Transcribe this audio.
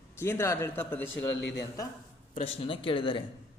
ಕೇಂದ್ರ ಆಡಳಿತ ಪ್ರದೇಶಗಳಲ್ಲಿ ಇದೆ ಅಂತ ಪ್ರಶ್ನೆನ ಕೇಳಿದ್ದಾರೆ.